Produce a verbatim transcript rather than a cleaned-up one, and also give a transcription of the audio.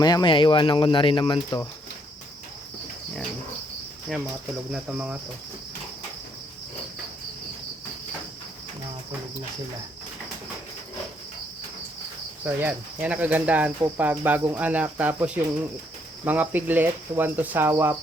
Maya maya iwanan ko na rin naman to. Yan. Yan, mga tulog na to mga to. Mga tulog na sila. So yan. Yan ang kagandahan po pag bagong anak. Tapos yung mga piglet, one to sawa.